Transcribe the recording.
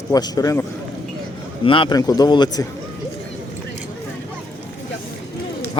Площі Ринок, напрямку до вулиці.